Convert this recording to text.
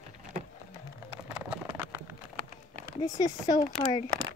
This is so hard.